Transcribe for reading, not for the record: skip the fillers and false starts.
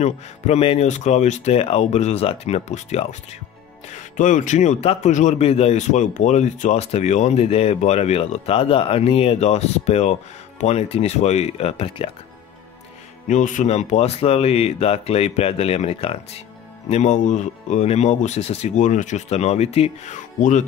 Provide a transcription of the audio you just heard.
Promenio skrovište, a ubrzo zatim napustio Austriju. To je učinio u takvoj žurbi da je svoju porodicu ostavio onde gde je boravila do tada, a nije dospeo poneti ni svoj prtljag. Nju su nam poslali, dakle, i predali Amerikanci. Ne mogu se sa sigurnošću ustanoviti uzrok.